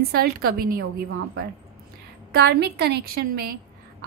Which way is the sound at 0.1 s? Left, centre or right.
Right.